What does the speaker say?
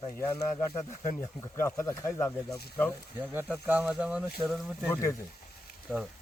आता या ना गटात नेमकं कामाचा काय सांगायचं आपण? या गटात कामाचा माणूस शरद बुटे. बुटेच आहे.